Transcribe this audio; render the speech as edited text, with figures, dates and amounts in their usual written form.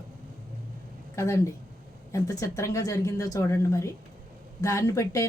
కదండి. ఎంత చిత్రంగా జరిగిందో చూడండి. మరి దాన్ని బట్టే.